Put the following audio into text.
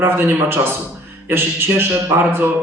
Naprawdę nie ma czasu. Ja się cieszę bardzo.